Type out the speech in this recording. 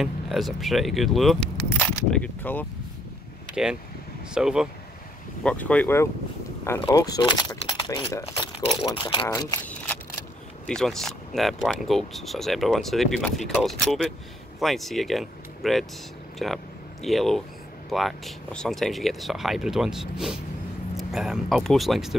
It is a pretty good lure, pretty good colour. Again, silver, works quite well. And also, if I can find it, I've got one to hand. These ones, black and gold, sort of zebra ones, so they'd be my three colours of Tobie. Flying Sea again, red, kind of yellow, black, or sometimes you get the sort of hybrid ones. I'll post links to